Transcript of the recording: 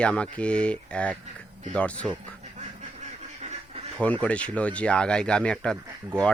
আমাকে এক দর্শক ফোন করেছিল যে আগাই গ্রামে একটা গড়।